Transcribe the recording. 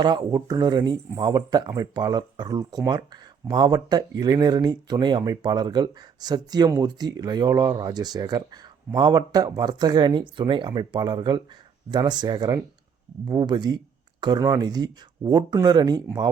ஓட்டுநர் அணி மாவட்ட அமைப்பாளர் அருள்குமார், மாவட்ட இளைஞரணி துணை அமைப்பாளர்கள் சத்தியமூர்த்தி, லயோலா ராஜசேகர், மாவட்ட வர்த்தக அணி துணை அமைப்பாளர்கள் தனசேகரன், பூபதி, கருணாநிதி, ஓட்டுநர் அணி.